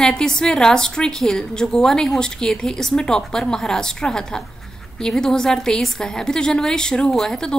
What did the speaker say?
37वें राष्ट्रीय खेल जो गोवा ने होस्ट किए थे, इसमें टॉप पर महाराष्ट्र रहा था। ये भी 2023 का है। अभी तो जनवरी शुरू हुआ है, तो।